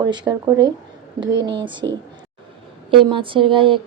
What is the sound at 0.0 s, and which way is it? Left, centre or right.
Speech, centre.